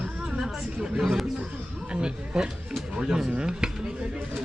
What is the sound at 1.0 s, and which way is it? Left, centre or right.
Speech, centre.